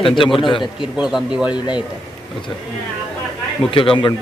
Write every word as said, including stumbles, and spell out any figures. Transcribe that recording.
त्यांच्या मूर्त्या बनवतात, किरकोळ काम दिवाळीला येतात. अच्छा, मुख्य काम गणपती.